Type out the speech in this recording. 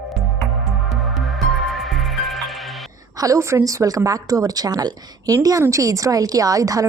Hello friends, welcome back to our channel. India నుంచి ఇజ్రాయెల్కి ఆయుధాలను